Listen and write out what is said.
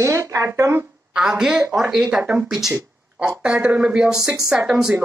एक एटम आगे और एक एटम पीछे। ऑक्टाहेड्रल में we have 6 atoms in